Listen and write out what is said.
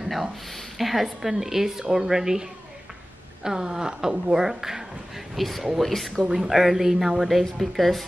Now, my husband is already at work. He's always going early nowadays because